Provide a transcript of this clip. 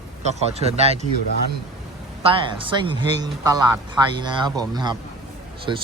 ก็ขอเชิญได้ที่ร้าน แต้เส้งเฮงตลาดไทยนะครับผมนะครับ